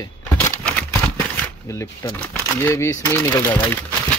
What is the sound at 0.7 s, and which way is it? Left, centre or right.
Speech, centre.